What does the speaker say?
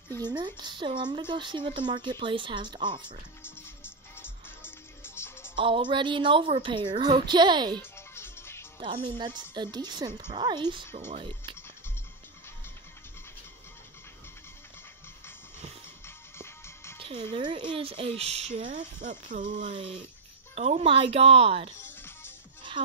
Units, so I'm gonna go see what the marketplace has to offer. Already an overpayer, okay. I mean, that's a decent price, but like... Okay, there is a chef up for like... Oh my god. How